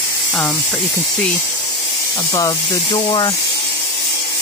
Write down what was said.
But you can see above the door.